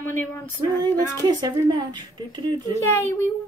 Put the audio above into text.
When they were on Really? Let's kiss every match. Do, do, do, do. Yay, we